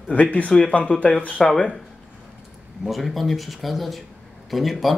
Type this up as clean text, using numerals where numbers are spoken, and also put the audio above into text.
Wypisuje pan tutaj odstrzały? Może mi pan nie przeszkadzać? To nie, pan.